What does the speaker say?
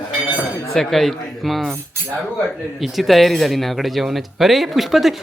सकाळी मग हिची तयारी झाली ना इकडे जेवणाची. अरे पुष्पा.